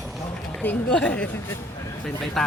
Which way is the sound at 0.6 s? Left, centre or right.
Centre.